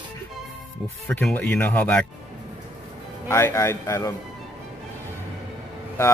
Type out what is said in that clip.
We'll freaking let you know how that. I don't.